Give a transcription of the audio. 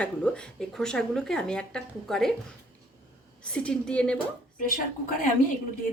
এই খোসাগুলোকে আমি একটা কুকারে সিটি দিয়ে নেব। প্রেশার কুকারে আমি এগুলো দিয়ে।